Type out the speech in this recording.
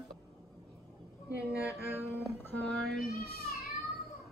Yan na ang cards.